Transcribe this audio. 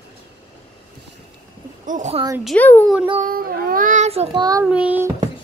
On croit en Dieu ou non? Moi, je crois en lui.